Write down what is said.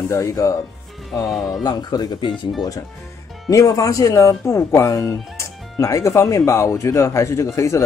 的一个浪客的一个变形过程。你有没有发现呢？不管哪一个方面吧，我觉得还是这个黑色的。